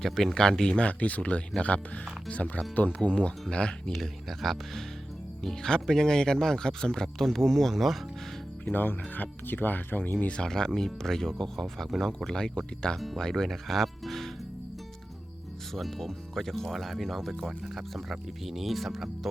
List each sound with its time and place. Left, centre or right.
0.0 s speech: centre
0.3 s speech: centre
0.7 s speech: left
4.4 s speech: centre
8.6 s speech: left
10.2 s speech: left; by 14.3 s centre
15.7 s speech: centre